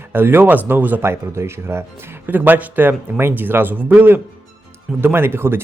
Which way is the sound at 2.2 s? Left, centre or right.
Right.